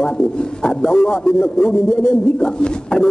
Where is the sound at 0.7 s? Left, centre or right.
Centre.